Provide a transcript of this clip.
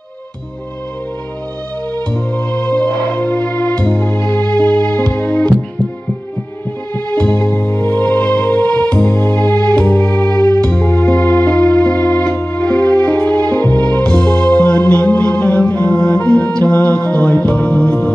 ป่านนี้แก้วตานิจาคอยพี่